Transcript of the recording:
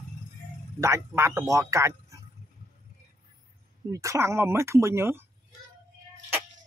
ដាច់បាត់របស់កាច់ខ្លាំងមកម៉េះថ្មិញហ៎។